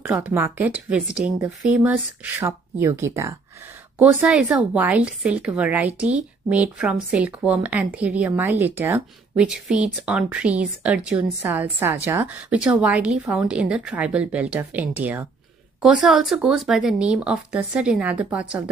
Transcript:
Cloth market visiting the famous shop Yogita. Kosa is a wild silk variety made from silkworm Antheraea mylitta, which feeds on trees Arjun Sal Saja, which are widely found in the tribal belt of India. Kosa also goes by the name of Tasar in other parts of the